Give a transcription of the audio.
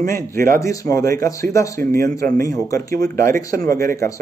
में जिलाधीश महोदय का सीधा नियंत्रण नहीं होकर के वो एक डायरेक्शन वगैरह कर।